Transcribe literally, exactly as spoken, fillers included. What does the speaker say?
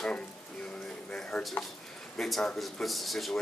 Coming, you know, that, that hurts us big time because it puts us in a situation.